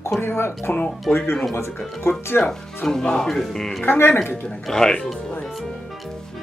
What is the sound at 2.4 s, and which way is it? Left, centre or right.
Speech, left.